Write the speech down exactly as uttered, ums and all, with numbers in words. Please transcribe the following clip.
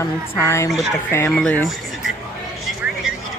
Time with the family.